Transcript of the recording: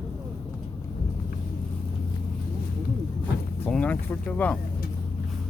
동양 출주방.